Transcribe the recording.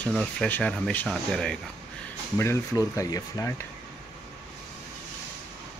और fresh air हमेशा आते रहेगा। मिडिल फ्लोर का ये फ्लैट।